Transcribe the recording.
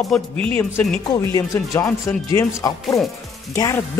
Robert Williamson, Nico Williamson, Johnson, James, அப்புறம் Gareth.